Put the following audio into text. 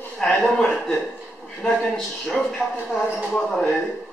أعلى معدل. وحنا كنشجعوا في الحقيقة هذه المبادرة هذه.